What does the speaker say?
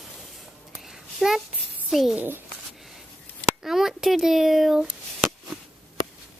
Let's see. I want to do.